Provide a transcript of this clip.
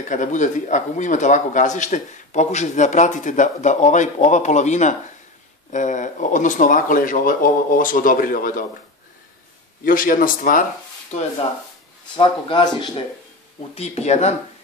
Kada budete, ako imate ovako gazište, pokušajte da pratite da ova polovina, odnosno ovako leže, ovo su odobrili, ovo je dobro. Još jedna stvar, to je da svako gazište u tip 1.